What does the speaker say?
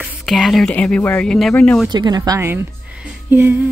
Scattered everywhere. You never know what you're gonna find. Yeah.